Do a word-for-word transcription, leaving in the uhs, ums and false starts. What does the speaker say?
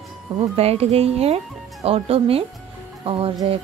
वो बैठ गई है ऑटो में और।